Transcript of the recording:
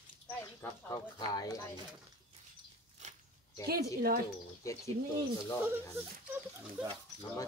กับเขาขายอัน 80 โต 70 โตต่อ 100 หั่น เอามา